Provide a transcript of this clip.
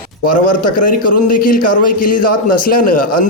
वारंवार तक्रारी करून देखील कारवाई केली जात नसल्यानं.